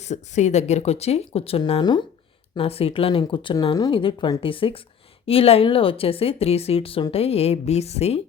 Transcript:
C దగ్గరికి వచ్చి కూర్చున్నాను. నా సీట్లో నేను కూర్చున్నాను. ఇది 26. ఈ లైన్లో వచ్చేసి 3 సీట్స్ ఉంటాయి, ABC.